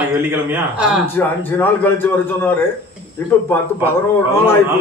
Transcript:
வெள்ளிக்கிழமையா? 5 நாள் கழிச்சு வர சொன்னாரு. இப்ப 10-11 நாள் ஆகி.